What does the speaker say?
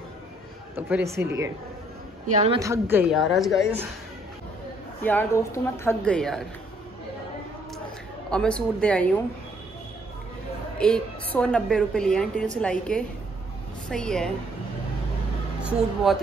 तो फिर इसीलिए यार मैं थक गई यार आज गाइस, यार दोस्तों मैं थक गई यार। और मैं सूट दे आई हूँ, 190 रुपये लिए आंटी ने सिलाई के, सही है सूट बहुत।